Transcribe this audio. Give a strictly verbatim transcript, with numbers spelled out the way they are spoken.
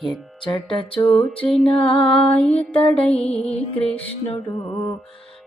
ఎచ్చట చూచినా ఇతడై కృష్ణుడు.